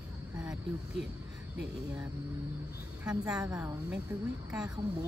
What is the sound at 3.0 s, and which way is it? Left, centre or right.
Speech, centre.